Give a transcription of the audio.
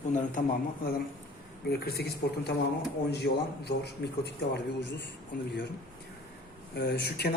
Bunların tamamı zaten böyle 48 portun tamamı 10G olan zor. Mikrotik'te var bir ucuz. Onu biliyorum. Şu kenar.